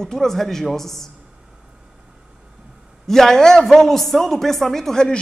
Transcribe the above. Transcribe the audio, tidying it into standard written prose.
Culturas religiosas e a evolução do pensamento religioso.